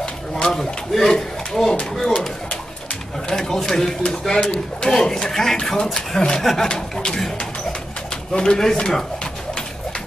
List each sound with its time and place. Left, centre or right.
0.5 s speech: centre
6.7 s speech: centre
8.3 s speech: centre
8.7 s a sound: left